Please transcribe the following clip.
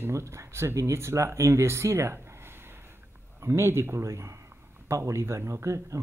Să veniți la investirea medicului Paul Ivăniucă.